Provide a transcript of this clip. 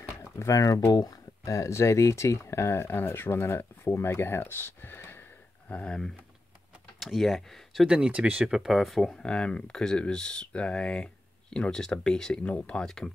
Venerable Z80, and it's running at 4 megahertz. Yeah, so it didn't need to be super powerful because it was you know, just a basic notepad.